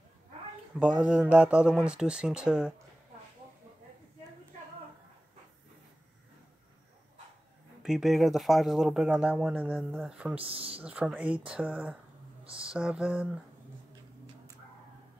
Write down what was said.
But other than that, the other ones do seem to be bigger. The 5 is a little bigger on that one, and then from 8 to 7.